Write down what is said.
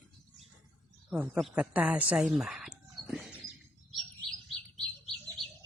พร้อมกับกระต่าใส่บาตร